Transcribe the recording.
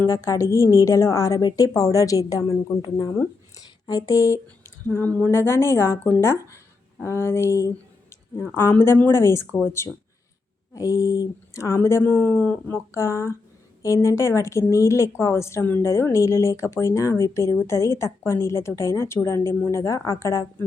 కడిగి నీడలో ఆరబెట్టి పౌడర్ చేద్దాం అనుకుంటున్నాము. అయితే మునగనే కాకుండా అది ఆముదం కూడా వేసుకోవచ్చు. ఈ ఆముదము మొక్క ఏంటంటే వాటికి నీళ్ళు ఎక్కువ అవసరం ఉండదు. నీళ్ళు లేకపోయినా అవి పెరుగుతుంది తక్కువ నీళ్ళతోటైనా. చూడండి మునగ అక్కడ.